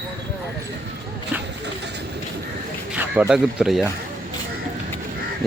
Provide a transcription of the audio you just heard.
படகுத்துறையா?